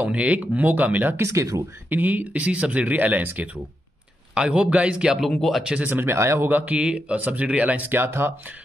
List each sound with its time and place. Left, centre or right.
0.0 s speech: right
1.1 s speech: right
1.9 s speech: right
5.0 s speech: centre
5.9 s speech: right
6.1 s speech: right
6.5 s speech: right